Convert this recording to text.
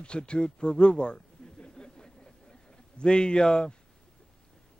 Substitute for rhubarb. The